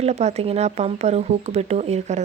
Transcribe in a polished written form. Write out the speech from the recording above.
இதில் பார்த்தீங்கன்னா பம்பரும் ஹூக் பெட்டும் இருக்கிறத.